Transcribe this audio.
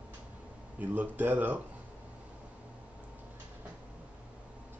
You look that up.